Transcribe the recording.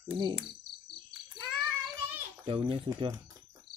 Ini daunnya sudah.